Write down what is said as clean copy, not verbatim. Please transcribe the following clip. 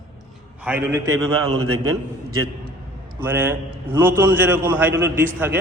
হাইড্রোলিকটা এইভাবে আঙুলে দেখবেন যে মানে নতুন যেরকম হাইড্রোলিক ডিস্ক থাকে।